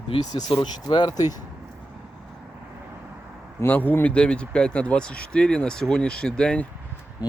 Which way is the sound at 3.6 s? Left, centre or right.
Left.